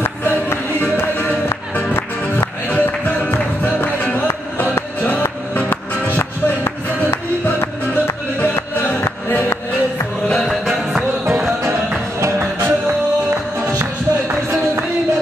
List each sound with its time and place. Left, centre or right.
0.0 s music: left
2.7 s music: left
5.7 s music: left
10.5 s music: centre
12.2 s music: right